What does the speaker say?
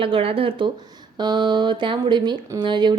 गळा धरतो, त्यामुळे मी एवढी.